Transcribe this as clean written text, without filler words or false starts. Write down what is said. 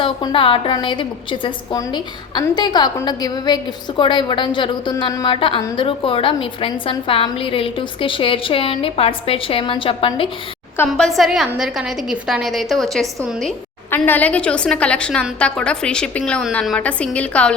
అవ్వకుండా ఆర్డర్ అనేది బుక్ చేసేసుకోండి. అంతేకాకుండా give away gifts కూడా ఇవ్వడం జరుగుతుందన్నమాట. అందరూ కూడా మీ friends and family రిలేటివ్స్కి షేర్ చేయండి, పార్టిసిపేట్ చేయమని చెప్పండి. కంపల్సరీ అందరికి అనేది గిఫ్ట్ అనేది అయితే వచ్చేస్తుంది. అండ్ అలాగే చూసిన కలెక్షన్ అంతా కూడా ఫ్రీ షిప్పింగ్లో ఉందన్నమాట. సింగిల్ కావాలి.